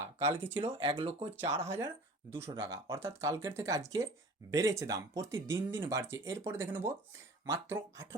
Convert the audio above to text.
কালকে ছিল 1,04,200 টাকা, অর্থাৎ কালকের থেকে আজকে বেড়েছে দাম, প্রতি দিন দিন বাড়ছে। এরপরে দেখে নেবো মাত্র 18।